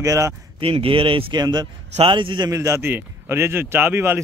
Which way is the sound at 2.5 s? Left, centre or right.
Right.